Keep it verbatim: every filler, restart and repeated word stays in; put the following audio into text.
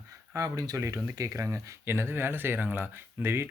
அப்படின்னு சொல்லிட்டு வந்து கேட்குறாங்க. என்னது வேலை செய்கிறாங்களா இந்த வீட்டு?